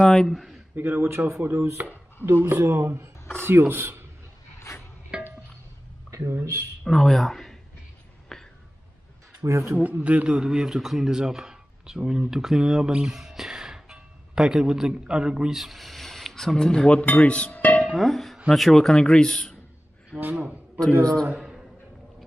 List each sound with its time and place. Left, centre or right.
0.0 s a sound: centre
0.3 s speech: centre
0.7 s speech: right
4.7 s a sound: left
5.1 s music: centre
6.0 s a sound: right
6.9 s speech: centre
8.3 s a sound: centre
9.5 s speech: right
9.8 s a man's voice: right; by 17.0 s centre
17.0 s speech: left
17.8 s speech: centre
20.1 s speech: left
21.0 s speech: centre